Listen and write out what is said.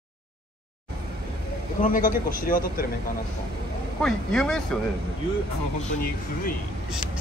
このメーカー結構知り渡ってるメーカーなんですか？これ有名ですよね。本当に古い。知って